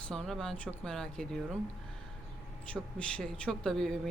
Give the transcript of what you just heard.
Sonra ben çok merak ediyorum. Çok bir şey, çok da bir ümit.